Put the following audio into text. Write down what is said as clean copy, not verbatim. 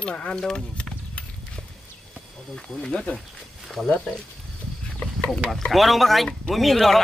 Mà ăn thôi. Quả lớt đấy. Ngon không bác Khánh? Muối mì có được không?